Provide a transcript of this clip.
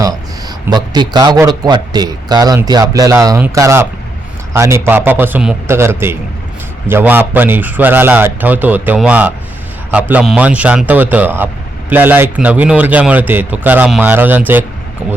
भक्ती का गोड वाटते? कारण ती आपल्याला अहंकारा आणि पापापासून मुक्त करते. जेव्हा आपण ईश्वराला आठवतो, तेव्हा आपलं मन शांत होतं, आपल्याला एक नवीन ऊर्जा मिळते. तुकाराम महाराजांचं एक.